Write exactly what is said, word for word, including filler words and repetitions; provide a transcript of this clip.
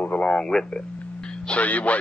Along with it. So you what?